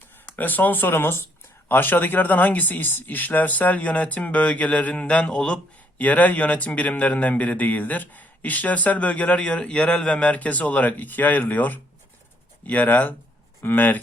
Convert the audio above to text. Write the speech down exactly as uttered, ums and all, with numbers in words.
Ve son sorumuz, aşağıdakilerden hangisi işlevsel yönetim bölgelerinden olup yerel yönetim birimlerinden biri değildir? İşlevsel bölgeler yerel ve merkezi olarak ikiye ayrılıyor. Yerel, merkezi.